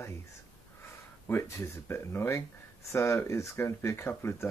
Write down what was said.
Days, which is a bit annoying. So it's going to be a couple of